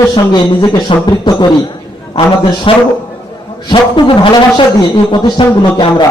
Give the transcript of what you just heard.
সঙ্গে নিজেকে সম্পৃক্ত করি, আমাদের সবটুকু ভালোবাসা দিয়ে এই প্রতিষ্ঠানগুলোকে আমরা।